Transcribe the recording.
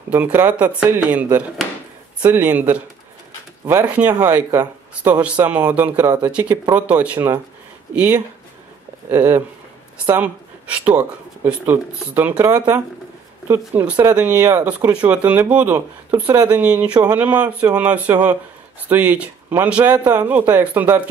Домкрата циліндр. Циліндр. Верхня гайка з того ж самого домкрата, тільки проточена. І сам шток ось тут з домкрата. Тут всередині я розкручувати не буду. Тут всередині нічого нема, всього-навсього стоїть манжета. Ну, так як в стандарті.